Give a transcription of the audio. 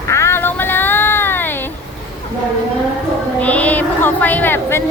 อ้าวลงมาเลย นี่ภูเขาไฟแบบเป็น